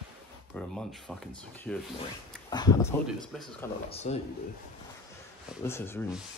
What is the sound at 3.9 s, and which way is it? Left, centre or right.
Speech, centre.